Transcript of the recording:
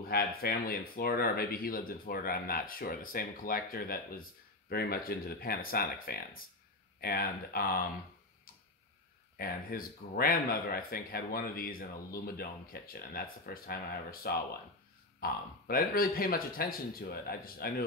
Had family in Florida, or maybe he lived in Florida, I'm not sure. The same collector that was very much into the Panasonic fans. And his grandmother, I think, had one of these in a Lumidome kitchen, and that's the first time I ever saw one. But I didn't really pay much attention to it. I knew